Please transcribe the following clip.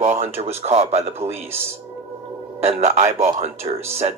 Eyeball Hunter was caught by the police, and the Eyeball Hunter said